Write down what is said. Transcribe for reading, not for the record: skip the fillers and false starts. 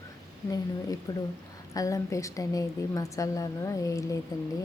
నేను ఇప్పుడు అల్లం పేస్ట్ అనేది మసాలాలో వేయలేదండి.